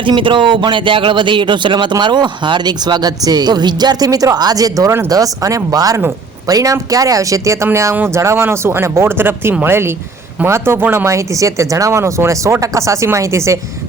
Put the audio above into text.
મિત્રો, ભણે તે આગળ વધી યુટ્યુબ ચેનલમાં તમારું હાર્દિક સ્વાગત છે. તો વિદ્યાર્થી મિત્રો, આજે ધોરણ 10 અને 12નું પરિણામ ક્યારે આવશે તે તમને હું જણાવવાનો છું અને બોર્ડ તરફથી મળેલી મહત્વપૂર્ણ માહિતી છે તે જણાવવાનો છું અને 100% સાચી માહિતી છે.